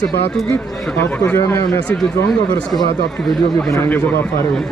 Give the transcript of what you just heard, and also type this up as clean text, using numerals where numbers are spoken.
से बात होगी, आपको जो है मैं मैसेज भिजवाऊँगा, फिर उसके बाद आपकी वीडियो भी बनाएंगे जब आप आ रहे हो।